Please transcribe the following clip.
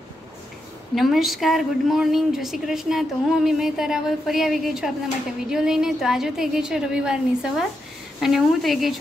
નમસ્કાર, good morning, જય શ્રી કૃષ્ણ. તો હું અમી મહેતા રાવલ ફરી આવી ગઈ છું આપના માટે વિડીયો લઈને. તો આજે થઈ ગઈ છે રવિવારની સવાર અને હું થઈ ગઈ છું.